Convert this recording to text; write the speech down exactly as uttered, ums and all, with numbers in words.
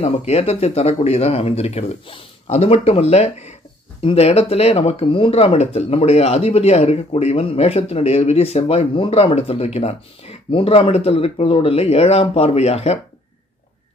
நமக்கு ஏற்றத்தை தரக்கூடியதாக அமைந்திருக்கிறது. அது மட்டுமல்ல, இந்த இடத்துல நமக்கு மூன்றாம் இடத்தில் நம்முடைய அதிபதியாக இருக்கக்கூடியவன் மேஷத்தினுடைய அதிபதி செவ்வாய் மூன்றாம் இடத்தில் இருக்கிறான். மூன்றாம் இடத்தில் இருப்பதோடு இல்லை, ஏழாம் பார்வையாக.